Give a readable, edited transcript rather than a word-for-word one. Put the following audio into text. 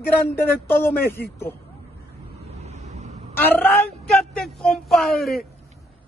Grande de todo México. ¡Arráncate, compadre!